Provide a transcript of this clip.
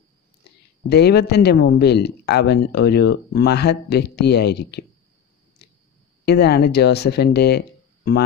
ദൈവത്തിന്റെ മുമ്പിൽ അവൻ ഒരു മഹത് വ്യക്തിയായിരിക്കും. ഇതാണ് ജോസഫിന്റെ.